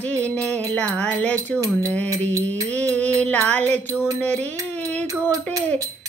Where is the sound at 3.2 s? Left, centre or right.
Centre.